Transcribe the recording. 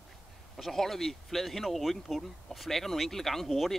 Og så holder vi flaget hen over ryggen på den og flagger nogle enkelte gange hurtigt.